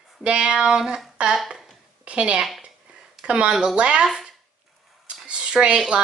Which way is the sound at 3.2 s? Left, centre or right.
Right.